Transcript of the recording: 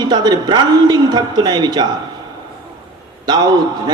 তাদের ব্র্যান্ডিং থাকতো ন্যায় বিচার। দাউদ।